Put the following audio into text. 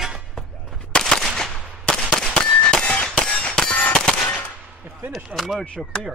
If finished, unload, show clear.